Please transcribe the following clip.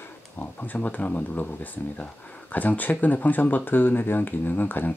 Function 버튼 한번 눌러 보겠습니다. 가장 최근에 function 버튼에 대한 기능은 가장